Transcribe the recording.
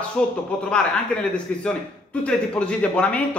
Sotto può trovare anche nelle descrizioni tutte le tipologie di abbonamento.